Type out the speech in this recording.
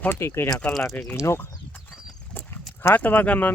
ખોટી કર્યા કલાક એક નોખા. 7 વાગ્યામાં.